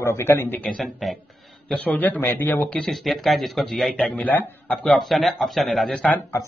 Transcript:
Geographical indication tag. जो सोजत मेहंदी है वो किस स्टेट का है जिसको जीआई टैग मिला है? आपको ऑप्शन है, ऑप्शन है राजस्थान, ऑप्शन।